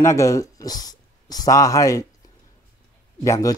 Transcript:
那个杀害两个。